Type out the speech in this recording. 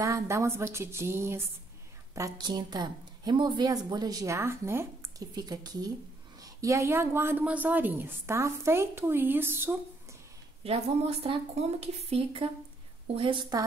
Dá umas batidinhas pra tinta remover as bolhas de ar, né? Que fica aqui. E aí, aguarda umas horinhas, tá? Feito isso, já vou mostrar como que fica o resultado.